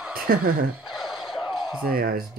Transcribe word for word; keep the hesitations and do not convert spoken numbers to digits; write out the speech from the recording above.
This A I is